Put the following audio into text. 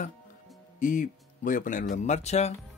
Y voy a ponerlo en marcha.